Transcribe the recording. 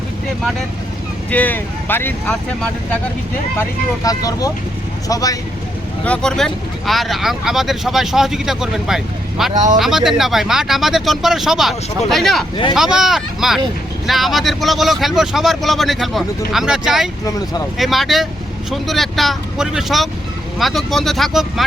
মাঠের যে বাড়ির আছে, মাঠের জায়গার ভিতরে বাড়ি গিয়েও কাজ ধরবো। সবাই দোয়া করবেন আর আমাদের সবাই সহযোগিতা করবেন ভাই। মাঠ আমাদের না ভাই, মাঠ আমাদের চনপাড়ার সবার, তাই না? সবার মাঠ না, আমাদের পোলা বলো খেলবো, সবার পোলা বানিয়ে খেলবো। আমরা চাই এই মাঠে সুন্দর একটা পরিবেশ হোক, মাদক বন্ধ থাকুক।